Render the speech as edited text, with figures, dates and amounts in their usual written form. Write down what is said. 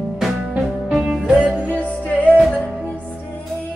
Let me stay, let me stay.